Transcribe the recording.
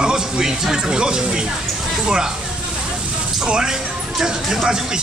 好收贵，110块好收贵，有无啦？啊无按呢，这200收贵。